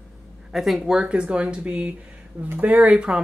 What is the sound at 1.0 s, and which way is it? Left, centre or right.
Speech, centre.